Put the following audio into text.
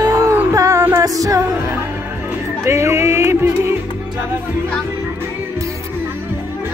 By my side, baby.